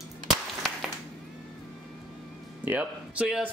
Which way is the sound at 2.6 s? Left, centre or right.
Centre.